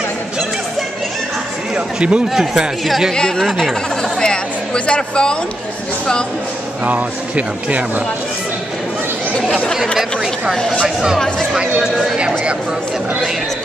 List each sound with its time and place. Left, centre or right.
2.0 s speech: centre
2.2 s a man's voice: centre
3.1 s speech: centre
4.2 s a sound: centre
6.8 s speech: right
11.1 s speech: centre